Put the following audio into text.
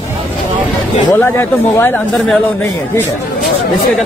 बोला जाए तो मोबाइल अंदर में अलाउ नहीं है, ठीक है। इसके।